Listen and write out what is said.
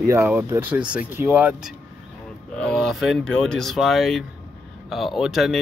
Yeah, our battery is secured. Our fan belt is fine. Our alternate.